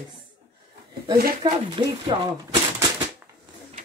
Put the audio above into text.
Eu já acabei aqui, ó.